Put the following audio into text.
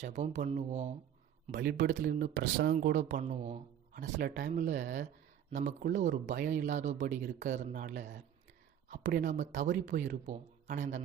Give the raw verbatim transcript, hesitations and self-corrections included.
ஜெபம் பண்ணுவோம், பலிபீடத்தில் நின்று பிரசங்கம் கூட பண்ணுவோம். ஆனால் சில டைமில் நமக்குள்ளே ஒரு பயம் இல்லாதபடி இருக்கிறதுனால அப்படி நாம் தவறி போயிருப்போம். ஆனால் இந்த.